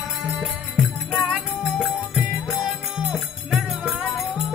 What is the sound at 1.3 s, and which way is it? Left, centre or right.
Music, centre.